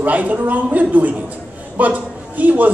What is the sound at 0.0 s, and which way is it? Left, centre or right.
A man's voice, right.